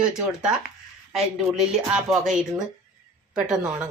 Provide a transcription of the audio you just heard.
വെച്ച് കൊടുത്താൽ അതിന്റെ ഉള്ളിൽ ആ പുക ഇരുന്ന് പെട്ടെന്ന് ഉണങ്ങും.